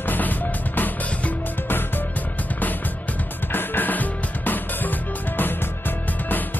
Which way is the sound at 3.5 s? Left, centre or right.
Left.